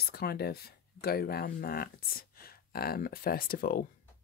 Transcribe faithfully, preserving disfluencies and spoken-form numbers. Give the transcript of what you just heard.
Just kind of go round that um, first of all.